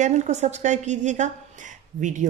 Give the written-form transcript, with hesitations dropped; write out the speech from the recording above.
Channel को subscribe कीजिएगा, video.